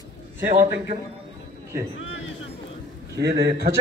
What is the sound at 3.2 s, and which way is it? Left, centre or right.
Speech, right.